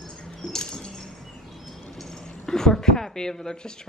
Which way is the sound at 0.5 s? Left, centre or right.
Centre.